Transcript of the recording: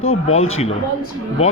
তো বল ছিল। বল ছিল। বল।